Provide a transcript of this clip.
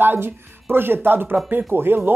Projetado para percorrer